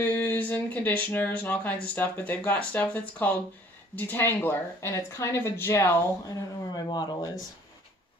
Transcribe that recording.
And conditioners and all kinds of stuff, but they've got stuff that's called Detangler, and it's kind of a gel. I don't know where my bottle is.